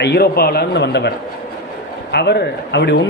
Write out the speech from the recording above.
ஐரோப்பாவிலிருந்து வந்தவர். அவருடைய.